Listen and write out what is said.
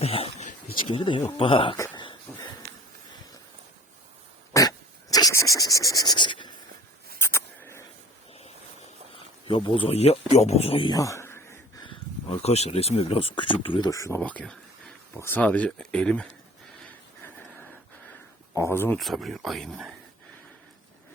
Hiç geri de yok bak. Ya bozayı ya bozayı ya. Arkadaşlar resimde biraz küçük duruyor da şuna bak ya. Bak sadece elim ağzını tutabiliyor ayının.